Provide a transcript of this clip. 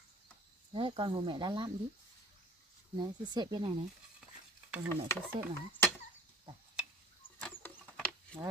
Đấy, con hổ mẹ đã làm đi. Này, xếp xếp cái này này. Con hổ mẹ xếp xếp này. Đấy.